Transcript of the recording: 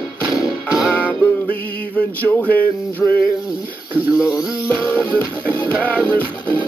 I believe in Joe Hendry, 'cause he loved London and Paris.